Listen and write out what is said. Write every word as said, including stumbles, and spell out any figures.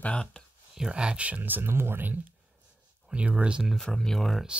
About your actions in the morning when you've risen from your